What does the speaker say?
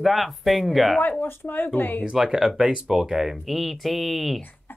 That finger. Whitewashed Mowgli. Ooh, he's like at a baseball game. E.T.